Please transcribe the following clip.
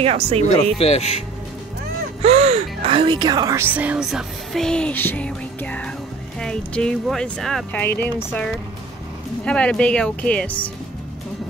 We got seaweed. We got a fish. Oh, we got ourselves a fish. Here we go. Hey, dude, what is up? How you doing, sir? How about a big old kiss?